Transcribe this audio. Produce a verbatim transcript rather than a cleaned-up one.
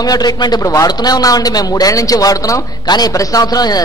Homeo treatment ఇప్పుడు వాడుతూనే ఉన్నామండి, మేము మూడేళ్ల నుంచి వాడుతున్నాం. కానీ ప్రతి సంవత్సరం.